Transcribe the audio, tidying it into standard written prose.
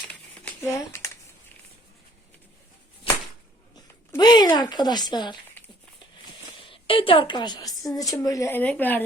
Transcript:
Ve böyle arkadaşlar. Evet arkadaşlar, sizin için böyle emek verdim.